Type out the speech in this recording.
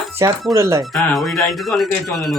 চাঁদপুরের লাইন। হ্যাঁ, ওই লাইনটা তো অনেকে চন্দননগর।